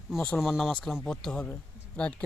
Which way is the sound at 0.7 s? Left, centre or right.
Centre.